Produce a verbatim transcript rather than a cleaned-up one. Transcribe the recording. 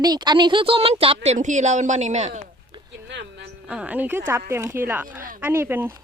นี่อันนี้คือส้มมันจับเต็มที่แล้วมันบ่นี่แม่ กินน้ำมัน อ่า อันนี้คือจับเต็มที่แล้ว อันนี้เป็น